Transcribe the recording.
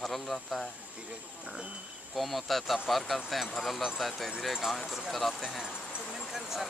भरल रहता है, कम होता है तब पार करते हैं, भरल रहता है तो इधर गाँव की तरफ चराते हैं।